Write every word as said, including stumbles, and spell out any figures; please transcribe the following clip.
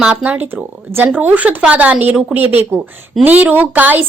ಮಾತನಾಡಿದರು. ಜನರು ಶುದ್ಧವಾದ ನೀರು ಕುಡಿಯಬೇಕು. ನೀರು ಕಾಯಿಸಿ.